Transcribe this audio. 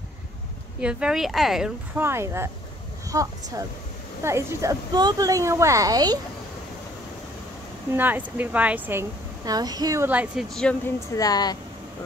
Your very own private hot tub that is just bubbling away. Nice and inviting. Now, who would like to jump into there?